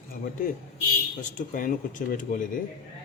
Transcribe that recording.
కాబట్టి ఫస్ట్ పైన కూర్చోబెట్టుకోవాలి ఇది.